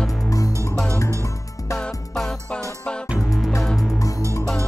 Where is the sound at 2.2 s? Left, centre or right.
Centre.